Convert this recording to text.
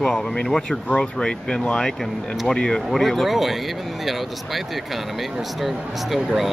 12? I mean, what's your growth rate been like, and what are you looking for? Growing, even, you know, despite the economy, we're still growing.